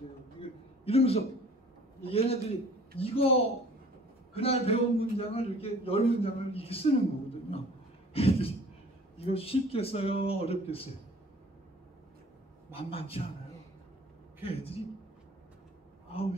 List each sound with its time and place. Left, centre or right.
0.4 s a sound: centre
2.0 s a man's voice: centre
8.1 s a sound: centre
9.1 s a man's voice: centre
12.7 s a man's voice: centre
14.4 s a man's voice: centre
16.1 s a man's voice: centre